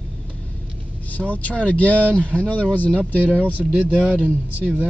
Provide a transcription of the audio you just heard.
So I'll try it again. I know there was an update. I also did that and see if that.